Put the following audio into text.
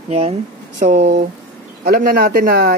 Yan. So, alam na natin na.